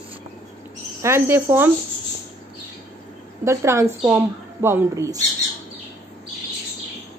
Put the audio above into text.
And they form the transform boundaries.